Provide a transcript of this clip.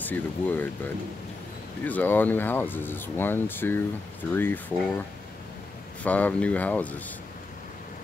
See the wood, but these are all new houses. It's 1, 2, 3, 4, 5 new houses.